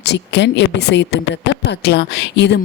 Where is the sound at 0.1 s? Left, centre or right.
Left.